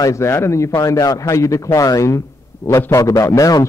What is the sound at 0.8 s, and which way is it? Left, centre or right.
A man's voice, left.